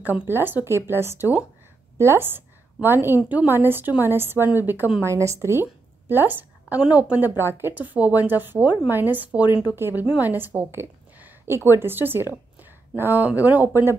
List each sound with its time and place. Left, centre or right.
0.0 s a woman's voice: right
5.0 s a woman's voice: right